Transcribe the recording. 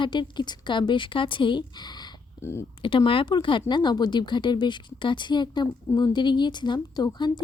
ঘাটের কিছু বেশ কাছেই, এটা মায়াপুর ঘাট না, নবদ্বীপ ঘাটের বেশ কাছেই একটা মন্দিরে গিয়েছিলাম। তো ওখান।